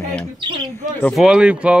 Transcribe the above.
The four-leaf clover.